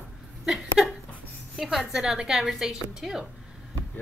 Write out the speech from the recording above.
He wants in on the conversation too.